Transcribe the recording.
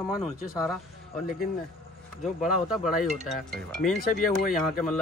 सामान होना चाहिए सारा, और लेकिन जो बड़ा होता है बड़ा ही होता है। मेन सब ये हुए यहाँ के।